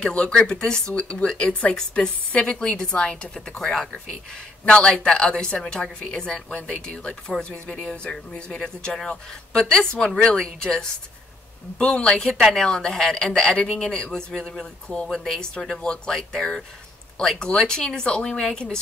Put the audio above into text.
It look great, but this, it's like specifically designed to fit the choreography. Not like that other cinematography isn't when they do like performance music videos or music videos in general, but this one really just boom, like hit that nail on the head. And the editing in it was really, really cool when they sort of look like they're like glitching is the only way I can describe.